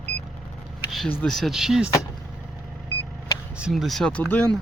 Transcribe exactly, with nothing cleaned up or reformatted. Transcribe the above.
шістдесят шість, сімдесят один.